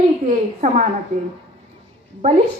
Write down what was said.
ರೀತಿ ಸಮಾನತೆ. ಬಲಿಷ್ಠ.